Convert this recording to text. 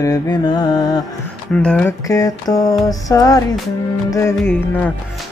बिना धड़के तो सारी जिंदगी ना।